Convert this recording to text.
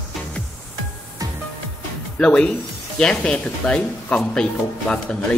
Lưu ý, giá xe thực tế còn tùy thuộc vào từng lý.